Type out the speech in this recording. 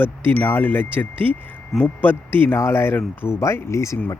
24,34,000 ரூபாய் லீசிங்.